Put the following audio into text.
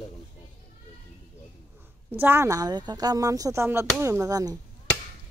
যা না রে কাকা, মাংস তো আমরা দুই আমরা জানি।